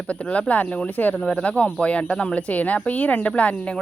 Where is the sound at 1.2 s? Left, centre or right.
Centre.